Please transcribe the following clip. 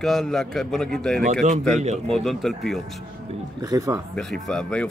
בוא נגיד מועדון תלפיות. בחיפה. בחיפה. והיו.